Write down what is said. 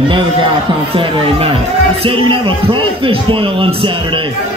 Another guy come Saturday night. You said you're gonna have a crawfish boil on Saturday.